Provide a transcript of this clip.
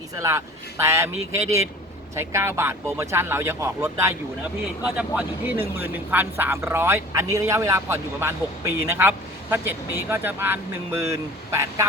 อิสระ แต่มีเครดิตใช้ 9 บาทโปรโมชั่นเรายังออกรถได้อยู่นะครับพี่ก็จะผ่อนอยู่ที่ 11,300 อันนี้ระยะเวลาผ่อนอยู่ประมาณ 6 ปีนะครับ ถ้า 7 ปีก็จะประมาณ 18,000